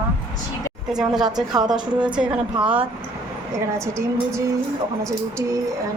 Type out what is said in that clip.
তো যে আমাদের রাত্রে খাওয়া দাওয়া শুরু হয়েছে। এখানে ভাত, এখানে আছে ডিম ভুজি, ওখানে আছে রুটি।